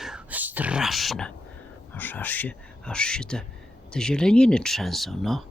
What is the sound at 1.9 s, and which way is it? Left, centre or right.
Speech, centre.